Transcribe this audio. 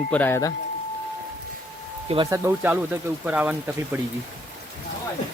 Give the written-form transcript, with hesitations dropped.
ઉપર આવ્યા હતા કે વરસાદ બહુ ચાલુ હતો કે ઉપર આવવાની તકલીફ પડી ગઈ.